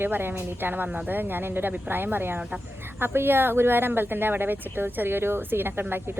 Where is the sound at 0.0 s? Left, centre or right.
Right.